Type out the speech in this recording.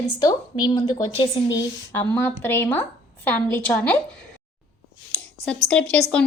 తో మీ ముందుకు వచ్చేసింది అమ్మ ప్రేమ family channel. Subscribe చేసుకోండి.